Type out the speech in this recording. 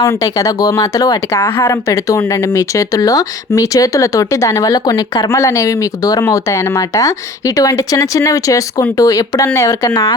ఉంటాయి కదా గోమాతలు, వాటికి ఆహారం పెడుతూ ఉండండి మీ చేతుల్లో, మీ చేతులతోటి. దానివల్ల కొన్ని కర్మలు అనేవి మీకు దూరం అవుతాయి అన్నమాట. ఇటువంటి చిన్న చిన్నవి చేసుకుంటూ ఎప్పుడన్నా ఎవరికన్నా.